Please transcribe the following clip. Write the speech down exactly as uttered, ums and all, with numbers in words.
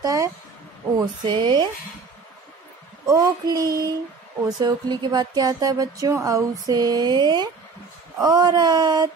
है? ओ से ओखली। ओ से ओखली के बाद क्या आता है बच्चों? औ से औरत।